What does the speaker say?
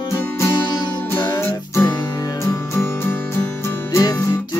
Be my friend? And if you do.